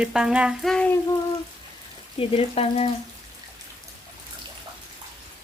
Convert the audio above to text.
빵아, 아이고, 니들 빵아.